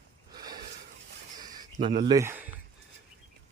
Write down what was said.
ನಾನಲ್ಲಿ.